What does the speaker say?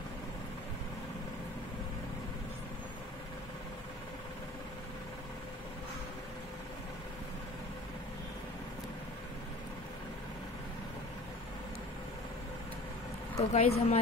तो गाइस हमारे।